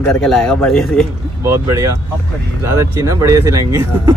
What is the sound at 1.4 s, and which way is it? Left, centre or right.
Speech, centre.